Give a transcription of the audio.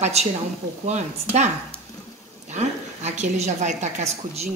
Pra tirar um pouco antes? Dá, tá? Aqui ele já vai estar cascudinho.